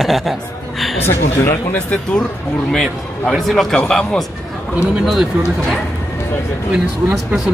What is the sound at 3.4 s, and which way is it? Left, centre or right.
Speech, centre.